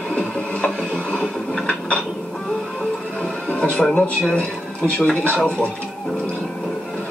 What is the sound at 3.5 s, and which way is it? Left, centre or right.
Music, left.